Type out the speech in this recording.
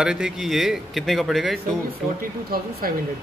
रहे थे कि ये कितने का पड़ेगा? 42,500।